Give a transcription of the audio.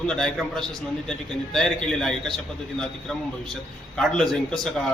Diagram प्रशासनाने त्या ठिकाणी तयार केलेला आहे, कशा पद्धतीनं अतिक्रमण भविष्यात काढलं जाईल, कसं.